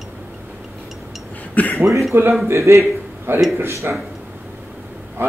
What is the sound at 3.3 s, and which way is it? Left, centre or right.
Speech, right.